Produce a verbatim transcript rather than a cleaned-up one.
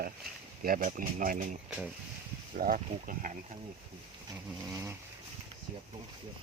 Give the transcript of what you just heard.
เสียแบบนี้หน่อยหนึ่ง ครับ แล้วกูก็หันทางนี้ขึ้น อืม เสียบลงเสียบ